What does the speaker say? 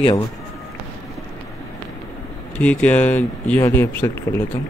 क्या हुआ? ठीक है, ये वाली ऐप सेलेक्ट कर लेता हूँ।